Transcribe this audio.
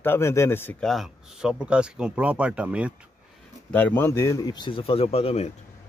Tá vendendo esse carro só por causa que comprou um apartamento da irmã dele e precisa fazer o pagamento.